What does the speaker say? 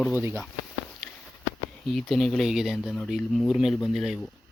ನೋಡ್ಬೋದು ಈಗ ಈ ತೆನೆಗಳು ಹೇಗಿದೆ ಅಂತ ನೋಡಿ. ಇಲ್ಲಿ ಮೂರು ಮೇಲೆ ಬಂದಿಲ್ಲ ಇವು.